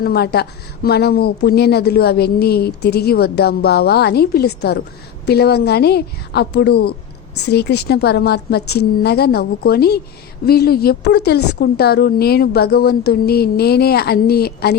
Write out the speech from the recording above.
అన్నమాట. మనము పుణ్యనదులు అవన్నీ తిరిగి వద్దాం బావా అని పిలుస్తారు. పిలవంగానే అప్పుడు శ్రీకృష్ణ పరమాత్మ చిన్నగా నవ్వుకొని, వీళ్ళు ఎప్పుడు తెలుసుకుంటారు నేను భగవంతుణ్ణి, నేనే అన్ని అని.